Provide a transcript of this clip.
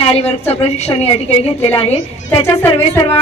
आरीवर्कचं प्रशिक्षण या ठिकाणी घेतलेलं आहे. त्याच्या सर्वे सर्व.